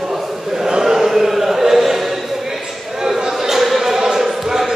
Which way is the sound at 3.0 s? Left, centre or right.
Centre.